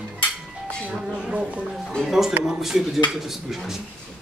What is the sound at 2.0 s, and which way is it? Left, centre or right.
Speech, centre.